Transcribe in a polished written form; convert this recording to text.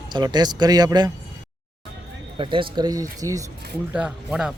ચાલો ટેસ્ટ કરીએ આપણે. ટેસ્ટ કરી ચીઝ ઉલટા વડા.